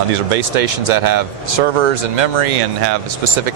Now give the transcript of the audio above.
These are base stations that have servers and memory and have specific